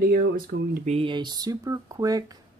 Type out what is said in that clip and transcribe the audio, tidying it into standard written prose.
Video is going to be a super quick